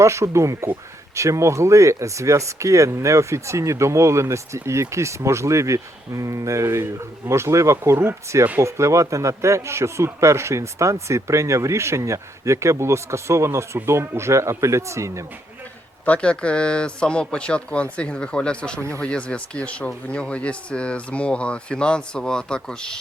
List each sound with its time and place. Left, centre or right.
0.0 s speech: right
16.0 s speech: centre
18.8 s speech: right
19.0 s speech: centre